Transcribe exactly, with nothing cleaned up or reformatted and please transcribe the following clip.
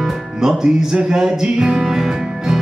Но ты заходи.